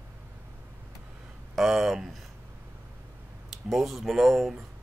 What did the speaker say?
Moses Malone.